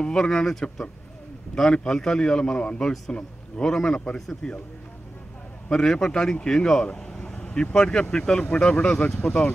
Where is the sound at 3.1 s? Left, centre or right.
Left.